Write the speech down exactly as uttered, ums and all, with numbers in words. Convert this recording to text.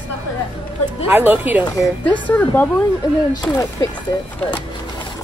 Like this, I low-key don't care. This started bubbling and then she like fixed it, but.